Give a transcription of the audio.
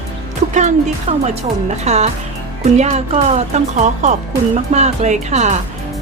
ทุกท่านที่เข้ามาชมนะคะ คุณย่าก็ต้องขอขอบคุณมาก ๆ เลยค่ะ